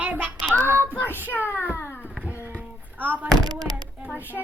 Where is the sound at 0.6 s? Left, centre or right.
Right.